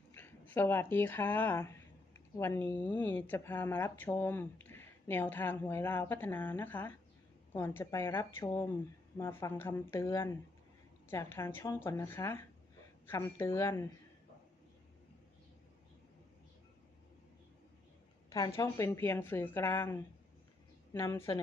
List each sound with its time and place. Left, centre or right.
0.1 s speech: centre
18.3 s speech: centre